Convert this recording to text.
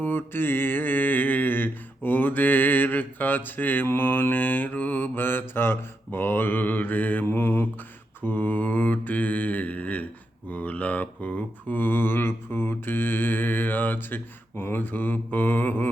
ফুটিয়ে, ওদের কাছে মনের ব্যথা বল রে মুখ ফুটিয়ে। গোলাপ ফুল ফুটিয়ে আছে মধু।